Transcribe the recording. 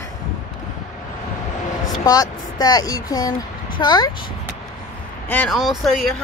Spots that you can charge, and also you